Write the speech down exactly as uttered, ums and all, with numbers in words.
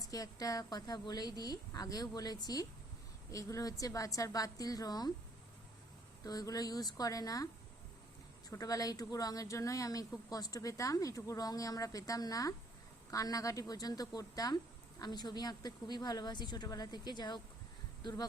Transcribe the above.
আজকে একটা কথা বলেই দিই, আগেও বলেছি, এগুলো হচ্ছে বাচ্চার বাতিল রং, তো এগুলো ইউজ করে না। ছোটোবেলায় এইটুকু রঙের জন্যই আমি খুব কষ্ট পেতাম, এটুকু রঙই আমরা পেতাম না, কান্নাকাটি পর্যন্ত করতাম। আমি ছবি আঁকতে খুবই ভালোবাসি ছোটোবেলা থেকে, যাই হোক দুর্ভাগ্য।